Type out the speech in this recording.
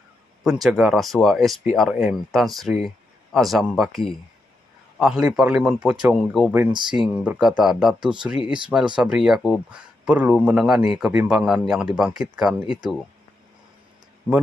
Pencegah Rasuah SPRM Tan Sri Azam Baki. Ahli Parlimen Puchong Gobind Singh berkata Datuk Seri Ismail Sabri Yaakob perlu menangani kebimbangan yang dibangkitkan itu.